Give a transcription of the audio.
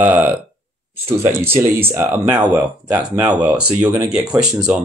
So talks about utilities, malware. That's malware. So you're going to get questions on